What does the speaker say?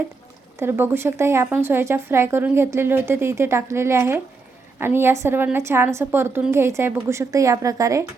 तर बघू शकता, हे आपण सोयाचाप फ्राय करून घेतलेले होते, ते इथे टाकलेले आहे आणि या सर्वांना छान असं परतून घ्यायचं आहे. बघू शकता या प्रकारे.